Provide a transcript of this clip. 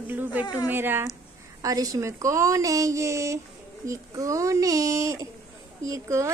Glue बेटू मेरा। और इसमें कौन है ये कौन है, ये कौन?